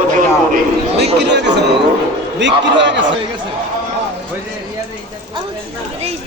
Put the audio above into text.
বিক্রি হয়ে গেছে, বিক্রি হয়ে গেছে।